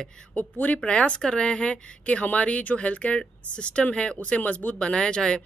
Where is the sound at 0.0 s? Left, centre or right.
Centre.